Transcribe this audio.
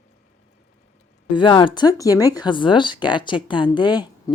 Ve artık yemek hazır. Gerçekten de.